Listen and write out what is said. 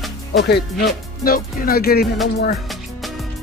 Okay, no, no, you're not getting it no more.